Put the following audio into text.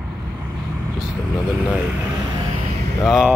Just another night. Oh.